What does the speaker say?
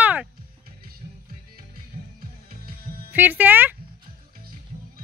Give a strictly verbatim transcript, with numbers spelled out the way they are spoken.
फिर से।